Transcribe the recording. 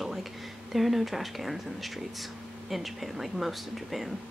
Like, there are no trash cans in the streets in Japan, like most of Japan.